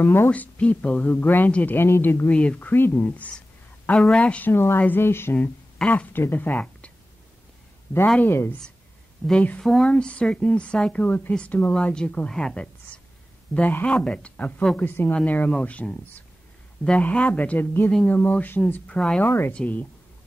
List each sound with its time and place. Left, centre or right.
0.0 s speech: left
0.3 s speech: centre
2.3 s speech: centre
2.7 s speech: left
3.1 s a sound: centre
3.9 s a woman's voice: centre
4.2 s speech: centre
4.5 s speech: left
5.9 s speech: centre
8.2 s speech: left
9.6 s speech: centre
13.6 s speech: left
19.2 s speech: left
19.5 s speech: centre